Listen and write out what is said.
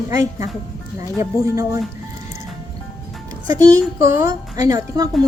Ay, naku, nayabuhin noon. Sa tingin ko, ano, tikman ko muna.